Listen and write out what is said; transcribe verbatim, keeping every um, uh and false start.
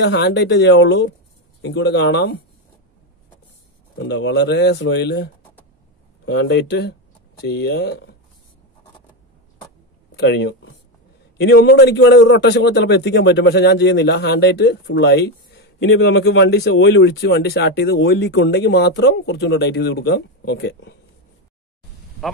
Hand tight ചെയ്യാവുള്ളൂ. നിങ്ങൾക്കിവിടെ കാണാം, എന്താ വളരെ സ്ലോയിൽ ഹാൻഡ് ടൈറ്റ് ചെയ്യുക കഴിഞ്ഞു. ഇനി ഒന്നുകൂടെ എനിക്ക് വേണമെങ്കിൽ ഒരു റൊട്ടേഷൻ കൂടെ ചിലപ്പോൾ എത്തിക്കാൻ പറ്റും, പക്ഷെ ഞാൻ ചെയ്യുന്നില്ല. ഹാൻഡ് ടൈറ്റ് ഫുള്ളായി. ഇനിയിപ്പോൾ നമുക്ക് വണ്ടി ഓയിൽ ഒഴിച്ച് വണ്ടി സ്റ്റാർട്ട് ചെയ്ത് ഓയിൽ ലീക്ക് ഉണ്ടെങ്കിൽ മാത്രം കുറച്ചുകൂടെ ടൈറ്റ് ചെയ്ത് കൊടുക്കാം. ഓക്കെ.